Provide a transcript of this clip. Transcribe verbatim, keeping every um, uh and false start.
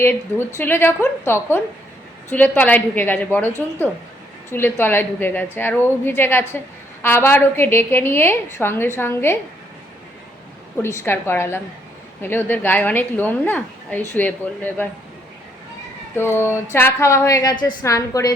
ধুচ্ছিল যখন, তখন চুলের তলায় ঢুকে গেছে, বড় চুল তো, চুলের তলায় ঢুকে গেছে, আর ও ভিজে গেছে। আবার ওকে ডেকে নিয়ে সঙ্গে সঙ্গে পরিষ্কার করালাম, নইলে ওদের গায়ে অনেক লোম না। আর এই শুয়ে পড়লো এবার। তো চা খাওয়া হয়ে গেছে, স্নান করে।